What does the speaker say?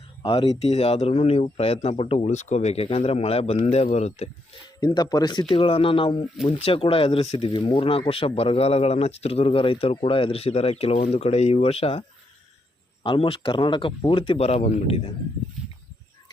ಆ ರೀತಿ ಆದ್ರೂ ನೀವು ಪ್ರಯತ್ನಪಟ್ಟು ಉಳಿಸ್ಕೋಬೇಕು. ಯಾಕಂದರೆ ಮಳೆ ಬಂದೇ ಬರುತ್ತೆ. ಇಂಥ ಪರಿಸ್ಥಿತಿಗಳನ್ನು ನಾವು ಮುಂಚೆ ಕೂಡ ಎದುರಿಸಿದ್ದೀವಿ. 3-4 ವರ್ಷ ಬರಗಾಲಗಳನ್ನು ಚಿತ್ರದುರ್ಗ ರೈತರು ಕೂಡ ಎದುರಿಸಿದ್ದಾರೆ. ಕೆಲವೊಂದು ಕಡೆ ಈ ವರ್ಷ ಆಲ್ಮೋಸ್ಟ್ ಕರ್ನಾಟಕ ಪೂರ್ತಿ ಬರ ಬಂದುಬಿಟ್ಟಿದೆ.